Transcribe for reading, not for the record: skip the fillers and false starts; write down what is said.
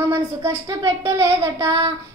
మనసు కష్టపెట్టలేదట.